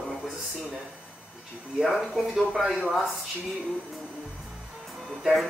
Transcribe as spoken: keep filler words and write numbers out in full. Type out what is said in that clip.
Uma coisa assim, né? Tipo, e ela me convidou para ir lá assistir o, o, o término.